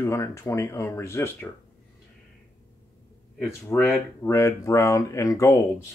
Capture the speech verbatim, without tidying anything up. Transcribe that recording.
two hundred twenty ohm resistor. It's red, red, brown, and gold.